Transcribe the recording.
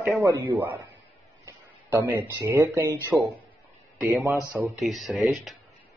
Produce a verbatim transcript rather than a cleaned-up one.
Whatever you are, તમે જે કંઈ છો તેમાં સૌથી શ્રેષ્ઠ.